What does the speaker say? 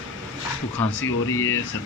तो खांसी हो रही है।